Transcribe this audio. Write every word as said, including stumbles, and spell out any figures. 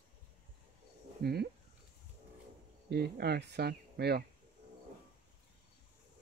嗯，一二三，没有。